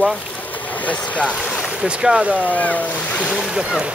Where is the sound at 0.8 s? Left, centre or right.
Left.